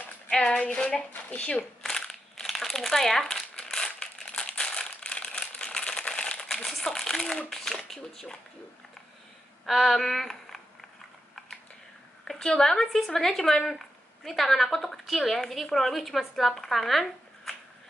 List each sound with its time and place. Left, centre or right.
0.8 s speech: left
1.8 s crumpling: centre
7.4 s speech: centre
9.7 s speech: centre
12.3 s a woman's voice: centre